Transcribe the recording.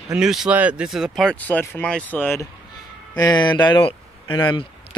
A new sled. This is a part sled for my sled, and I'm.